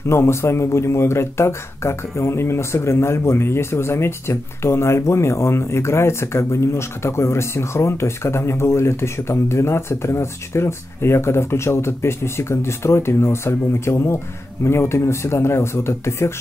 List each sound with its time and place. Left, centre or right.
0.1 s speech: left